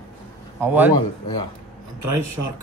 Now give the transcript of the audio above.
Awal. Awal, yeah. Dry shark.